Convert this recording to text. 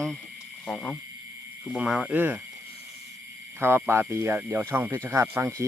ของเอ้า คือบ่มาว่าเออ ถ้าว่าปลาตีอะเดี๋ยวช่องเพชรฆาตฟังชี